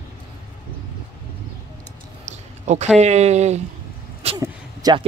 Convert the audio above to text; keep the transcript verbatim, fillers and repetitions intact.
OK ចាស់។